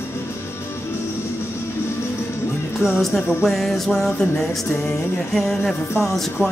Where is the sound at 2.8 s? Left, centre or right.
Centre.